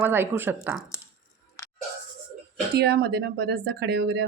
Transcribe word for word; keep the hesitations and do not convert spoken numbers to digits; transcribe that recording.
आवाज ऐकू शकता. तिळामध्ये ना बऱ्याचदा खडे वगैरे.